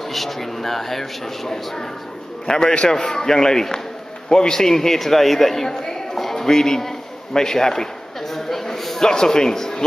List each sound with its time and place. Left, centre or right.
0.1 s a man's voice: centre
8.3 s a sound: centre
9.0 s speech: left